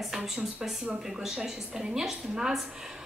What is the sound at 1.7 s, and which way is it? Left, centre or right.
Speech, centre.